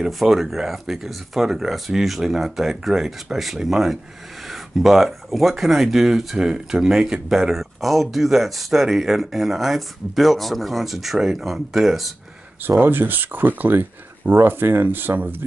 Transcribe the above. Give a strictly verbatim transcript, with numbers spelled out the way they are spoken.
A photograph, because the photographs are usually not that great, especially mine. But what can I do to, to make it better? I'll do that study, and, and I've built some concentrate on this. So I'll just quickly rough in some of the